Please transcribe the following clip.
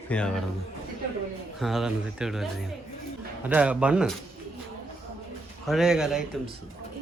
അവിടെ നിന്ന് അതാണ് സെറ്റ് അവിടെ. മറ്റേ ബണ്ണ്, പഴയകാല ഐറ്റംസ്.